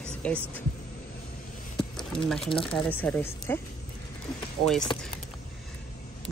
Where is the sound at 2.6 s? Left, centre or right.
Centre.